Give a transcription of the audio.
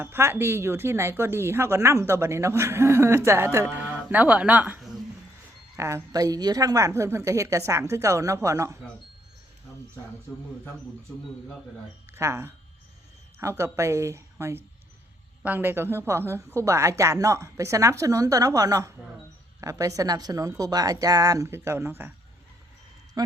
พระดีอยู่ที่ไหนก็ดีเฮาก็นำตัวบัดนี้เนาะพ่อ สาธุนะพ่อเนาะ ค่ะ ไปอยู่ทางบ้านเพิ่นเพิ่นก็เฮ็ดกระสร้างคือเก่าเนาะพ่อเนาะ ครับ ทำสร้างซุมือทำบุญซุมือเราก็ได้ ค่ะ เฮาก็ไปหอย วางใดก็เฮือพ่อเฮือครูบาอาจารย์เนาะไปสนับสนุนตัวเนาะพ่อเนาะ ครับ ค่ะไปสนับสนุนครูบาอาจารย์คือเก่าเนาะค่ะ